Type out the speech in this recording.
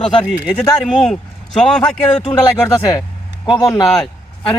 এই যে দাড়ি মু সব আমার ফাঁকে টুন্ডা লাগ করতেছে, কবর নাই। আরে।